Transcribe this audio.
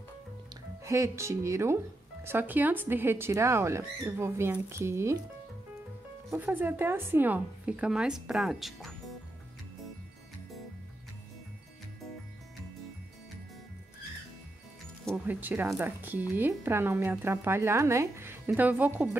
Retiro. Só que antes de retirar, olha, eu vou vir aqui, vou fazer até assim, ó, fica mais prático. Vou retirar daqui pra não me atrapalhar, né? Então, eu vou cobrir.